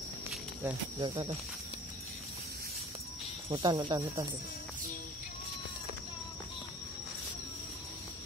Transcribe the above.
Dah, dah, dah, dah. Hutan, hutan, hutan.